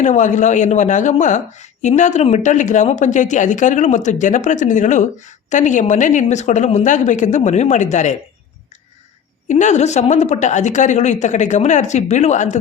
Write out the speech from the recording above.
ಪ್ರಯೋಜನವಾಗಿಲ್ಲ ಎನ್ನುವ ನಾಗಮ್ಮ, ಇನ್ನಾದರೂ ಮಿಟ್ಟಹಳ್ಳಿ ಗ್ರಾಮ ಪಂಚಾಯಿತಿ ಅಧಿಕಾರಿಗಳು ಮತ್ತು ಜನಪ್ರತಿನಿಧಿಗಳು ತನಗೆ ಮನೆ ನಿರ್ಮಿಸಿಕೊಡಲು ಮುಂದಾಗಬೇಕೆಂದು ಮನವಿ ಮಾಡಿದ್ದಾರೆ. ಇನ್ನಾದರೂ ಸಂಬಂಧಪಟ್ಟ ಅಧಿಕಾರಿಗಳು ಇತ್ತ ಕಡೆ ಗಮನ ಹರಿಸಿ ಬೀಳುವ ಹಂತದ.